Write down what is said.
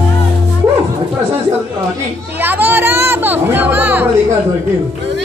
Hay presencia aquí. Te adoramos. A mí no me toca predicar, tranquilo.